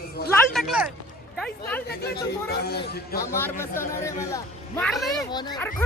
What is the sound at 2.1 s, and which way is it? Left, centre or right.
Speech, left.